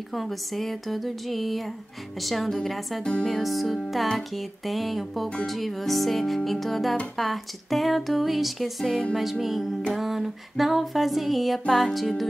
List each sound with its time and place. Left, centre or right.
0.1 s speech: centre
3.0 s speech: left
3.3 s speech: centre